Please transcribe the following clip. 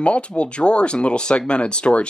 Multiple drawers and little segmented storage.